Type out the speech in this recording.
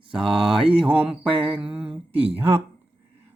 สายหอมแปงตี้ฮัก